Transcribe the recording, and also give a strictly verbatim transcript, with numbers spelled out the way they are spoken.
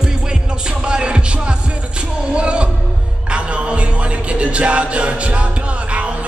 Be waiting on somebody to try send a tune. What up? I'm the only one to get the job done. Job done. I don't